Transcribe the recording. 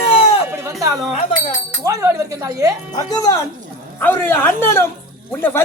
அப்படி வந்தாலும் ஆமாங்க. ஓடி ஓடி வருகின்றாயே. பகவான் அவருடைய அண்ணனும் உன்னை.